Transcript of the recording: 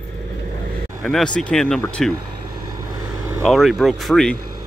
And now Secant number 2. Already broke free.